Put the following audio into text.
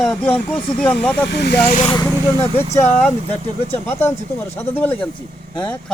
দুহান কচু দুহান লতা তুললে আইরা না চুরি করে না বেচা আমি দেড় বেচা পাতা আনছি, তোমার সাদা দিবে লাগে আনছি। হ্যাঁ।